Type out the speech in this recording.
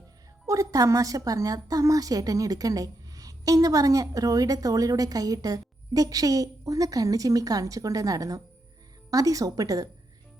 ഒരു തമാശ പറഞ്ഞാൽ തമാശയായിട്ട് തന്നെ എടുക്കണ്ടേ എന്ന് പറഞ്ഞ് റോയിയുടെ തോളിലൂടെ കൈയിട്ട് ദക്ഷയെ ഒന്ന് കണ്ണു ചിമ്മി കാണിച്ചുകൊണ്ട് നടന്നു. മതി സോപ്പിട്ടത്.